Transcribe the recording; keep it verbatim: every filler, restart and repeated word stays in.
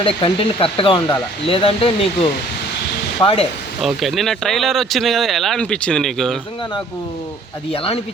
Content కరెక్ట్గా ఉండాలి, లేదంటే నీకు పాడే. ఓకే, నిన్న ట్రైలర్ వచ్చింది కదా, ఎలా అనిపించింది నీకు? నిజంగా నాకు అది ఎలా అనిపించింది.